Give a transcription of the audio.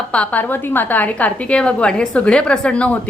बाप्पा, पार्वती माता आणि कार्तिकेय भगवान हे सगळे प्रसन्न होतील.